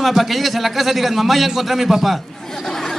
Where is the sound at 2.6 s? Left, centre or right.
Centre.